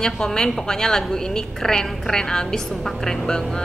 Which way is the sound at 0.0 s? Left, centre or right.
Centre.